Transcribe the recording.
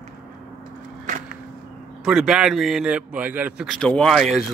Put a battery in it, but I gotta fix the wires.